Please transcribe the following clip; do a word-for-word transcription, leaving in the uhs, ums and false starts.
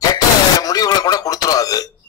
கெட்ட முடிவுகளை கூட கொடுத்துரும் அது.